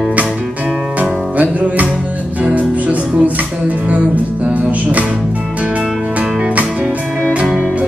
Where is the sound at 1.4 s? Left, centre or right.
Right.